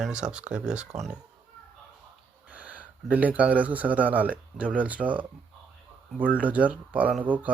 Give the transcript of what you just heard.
Subscribe చేసుకోండి. ఢిల్లీ కాంగ్రెస్కు సెగ తగలాలి. జూబ్లీహిల్స్లో బుల్డోజర్ పాలనకు.